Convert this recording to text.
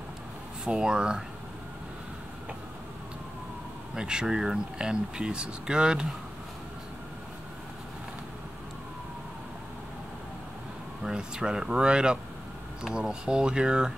4. Make sure your end piece is good. We're going to thread it right up the little hole here.